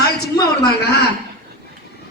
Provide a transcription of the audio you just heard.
ஆள் சும்மா விடுவாங்களா?